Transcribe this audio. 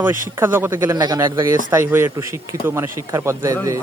ওই শিক্ষা জগতে গেলেন না কেন? এক জায়গায় স্থায়ী হয়ে একটু শিক্ষিত, মানে শিক্ষার পর্যায়ে যে।